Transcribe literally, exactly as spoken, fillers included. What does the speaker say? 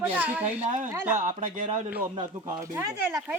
ઘેરથી ખાઈને આવ્યો ને તો આપણા ઘેર આવે ને એટલે અમને હતું ખાવા બે. હા, જયલા ખાઈ.